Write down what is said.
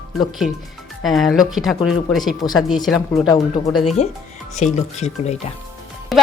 লক্ষ্মী ঠাকুরের উপরে সেই প্রসাদ দিয়েছিলাম, কুলোটা উল্টো করে দেখে সেই লক্ষ্মীর কুলো এটা।